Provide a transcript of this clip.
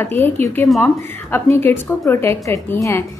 है क्योंकि मॉम अपने किड्स को प्रोटेक्ट करती हैं।